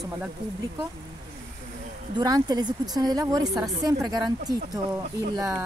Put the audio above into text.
Insomma, dal pubblico. Durante l'esecuzione dei lavori sarà sempre garantito il